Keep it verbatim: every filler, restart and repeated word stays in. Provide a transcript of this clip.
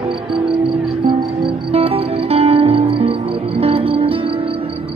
(no speech)